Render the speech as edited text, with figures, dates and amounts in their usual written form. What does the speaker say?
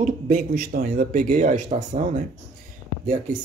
Tudo bem com o stand, ainda peguei a estação, né? Dei aquecida.